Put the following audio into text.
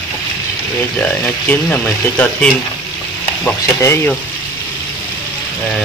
Để đợi nó chín là mình sẽ cho thêm bột sa tế vô.